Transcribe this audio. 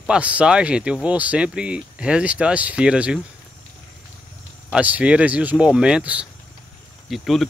Passagem, eu vou sempre registrar as feiras, viu? As feiras e os momentos de tudo.